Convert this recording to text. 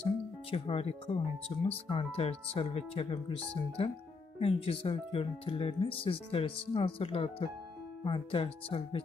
İki harika oyuncumuz Hande Erçel ve Kerem Bürsin'den en güzel görüntülerini sizler için hazırladık. Hande Erçel ve